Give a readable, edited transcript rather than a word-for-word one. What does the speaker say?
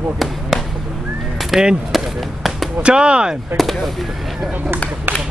And time.